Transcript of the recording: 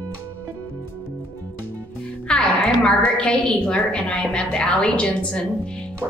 Hi, I am Margaret K. Eagler, and I am at the Allie Jensen.